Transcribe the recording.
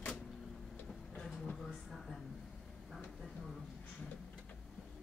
Regułowo SKM. Park Technologiczny.